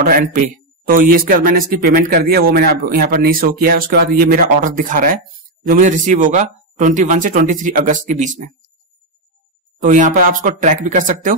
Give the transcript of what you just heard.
And पे। तो ये इसके बाद मैंने इसकी पेमेंट कर दिया, वो मैंने यहाँ पर नहीं शो किया है। उसके बाद ये मेरा ऑर्डर दिखा रहा है जो मुझे रिसीव होगा 21 से 23 अगस्त के बीच में। तो यहाँ पर आप इसको ट्रैक भी कर सकते हो।